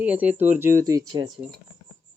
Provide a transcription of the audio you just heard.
ঠিক আছে, তোর যেহেতু ইচ্ছে আছে।